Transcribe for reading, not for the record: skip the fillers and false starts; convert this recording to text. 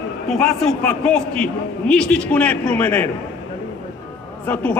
Това са опаковки. Нищичко не е променено. Затова